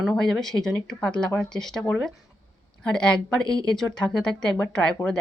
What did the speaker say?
হয়ে যাবে, সেই জন্য একটু পাতলা করার চেষ্টা করবে। আর একবার এই এঁচোড় থাকতে থাকতে একবার ট্রাই করে।